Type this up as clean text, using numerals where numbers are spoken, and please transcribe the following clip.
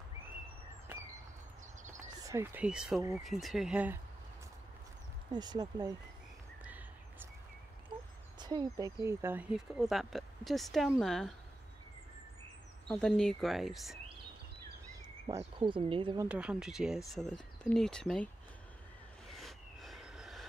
So peaceful walking through here. It's lovely. It's not too big either. You've got all that, but just down there are the new graves. Well, I call them new, they're under 100 years, so they're new to me.